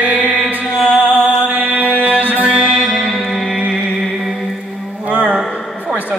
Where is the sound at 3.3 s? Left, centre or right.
Centre.